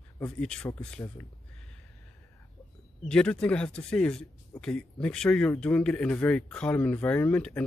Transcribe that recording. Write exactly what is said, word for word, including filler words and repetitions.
of each focus level. The other thing I have to say is, okay, make sure you're doing it in a very calm environment and